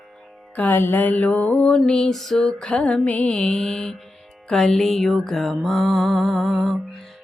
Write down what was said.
కలలోని సుఖమే కలియుగమా.